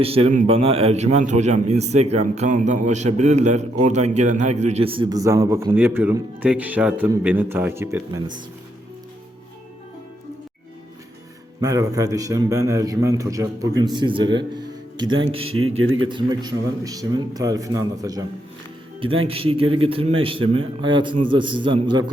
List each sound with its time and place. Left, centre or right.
0.0 s a man's voice: right
11.6 s a man's voice: centre
15.0 s speech: right
16.0 s a man's voice: centre